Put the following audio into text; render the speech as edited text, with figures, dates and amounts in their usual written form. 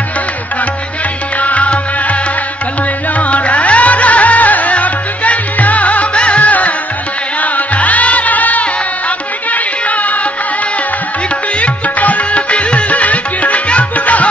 थक गईयां मैं। कल्लियां रह रह अक गईयां मैं। कल्लियां रह रह अक गईयां मैं। इक इक पल दिल गिन के।